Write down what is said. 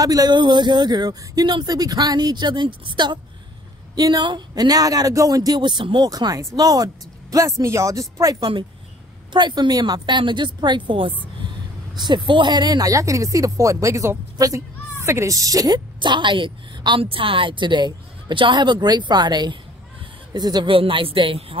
I be like, oh my God, girl. You know what I'm saying? We crying to each other and stuff. You know? And now I got to go and deal with some more clients. Lord, bless me, y'all. Just pray for me. Pray for me and my family. Just pray for us. Shit, forehead in now. Y'all can't even see the forehead. Wig is all frizzy. Sick of this shit. Tired. I'm tired today. But y'all have a great Friday. This is a real nice day.